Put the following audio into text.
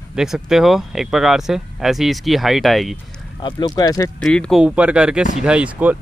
देख सकते हो एक प्रकार से ऐसी इसकी हाइट आएगी। आप लोग को ऐसे ट्रीट को ऊपर करके सीधा इसको।